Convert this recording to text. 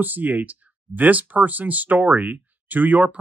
Associate this person's story to your